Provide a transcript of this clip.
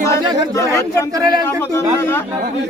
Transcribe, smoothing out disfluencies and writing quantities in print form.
माझ्या घरची line cut करायला आलते तुम्ही.